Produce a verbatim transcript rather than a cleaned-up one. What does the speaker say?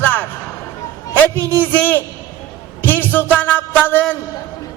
Hepinizi Pir Sultan Abdal'ın.